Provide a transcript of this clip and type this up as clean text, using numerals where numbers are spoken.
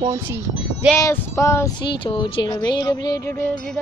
Won't see. Despacito.